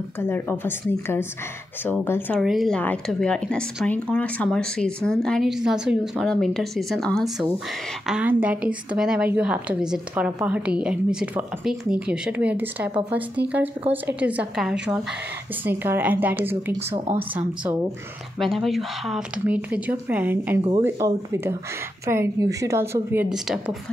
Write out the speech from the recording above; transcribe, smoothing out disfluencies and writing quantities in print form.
Color of a sneakers. So girls are really like to wear in a spring or a summer season, and it is also used for a winter season also. And that is whenever you have to visit for a party and visit for a picnic, you should wear this type of a sneakers because it is a casual sneaker and that is looking so awesome. So whenever you have to meet with your friend and go out with a friend, you should also wear this type of